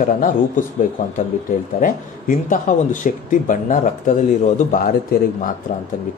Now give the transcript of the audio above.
ರೂಪಿಸ್ಬೇಕು ಅಂತಂದ್ಬಿಟ್ಟು ಹೇಳ್ತಾರೆ. ಇಂತಹ ಒಂದು ಶಕ್ತಿ ಬಣ್ಣ ರಕ್ತದಲ್ಲಿರೋದು ಭಾರತೀಯರಿಗೆ ಮಾತ್ರ ಅಂತಂದ್ಬಿಟ್ಟು.